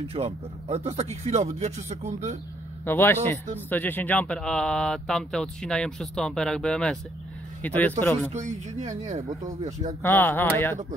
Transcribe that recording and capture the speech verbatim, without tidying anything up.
A. Ale to jest taki chwilowy, dwie trzy sekundy. No właśnie, prostym. sto dziesięć amperów, a tamte odcinają przy stu amperach B M S-y. I tu jest Ale to problem. Wszystko idzie, nie, nie, bo to wiesz, jak Aha, ja- do